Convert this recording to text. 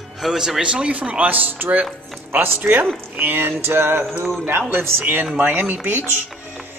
Who is originally from Austria and who now lives in Miami Beach.